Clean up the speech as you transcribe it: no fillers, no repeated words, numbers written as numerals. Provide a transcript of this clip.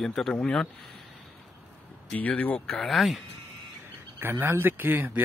Siguiente reunión. Y yo digo, caray, ¿canal de qué? De